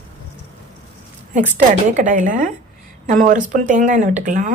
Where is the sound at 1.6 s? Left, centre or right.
Right.